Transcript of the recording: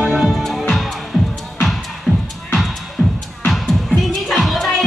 Xin những tràng vỗ tay.